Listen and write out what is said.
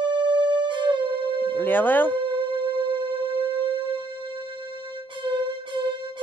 Левая.